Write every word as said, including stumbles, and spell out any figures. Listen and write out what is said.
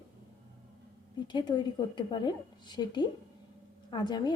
পিঠে তৈরি করতে পারেন সেটি আজ আমি।